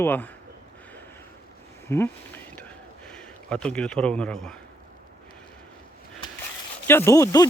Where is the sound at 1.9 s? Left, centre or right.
Centre.